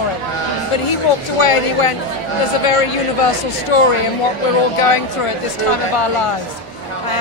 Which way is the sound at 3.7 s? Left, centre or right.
Left.